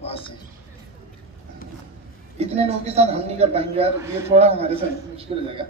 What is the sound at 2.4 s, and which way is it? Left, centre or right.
A woman's voice, right.